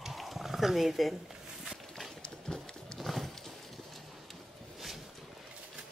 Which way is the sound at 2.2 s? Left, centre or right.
Centre.